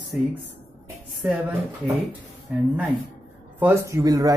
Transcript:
6, 7, 8 and 9. First you will write.